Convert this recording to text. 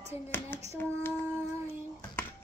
To the next one.